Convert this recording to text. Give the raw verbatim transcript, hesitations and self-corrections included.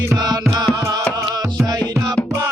দিবানা। সাইরাব্বা।